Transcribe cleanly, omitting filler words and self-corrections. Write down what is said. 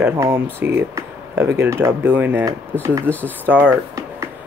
At home, see if I ever get a job doing it. This is start.